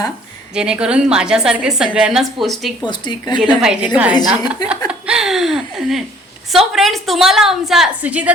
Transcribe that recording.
जेणेकरून माझ्यासारखे सगळ्यांनाच पौष्टिक पौष्टिक गेलं पाहिजे गेलं खायला. सो फ्रेंड्स, तुम्हाला आमचा सुचिता.